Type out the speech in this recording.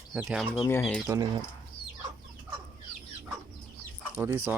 จะแถมตัวเมียให้อีกตัวหนึ่งครับ ตัวที่สอง